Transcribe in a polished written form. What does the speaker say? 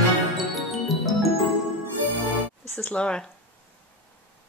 This is Laura.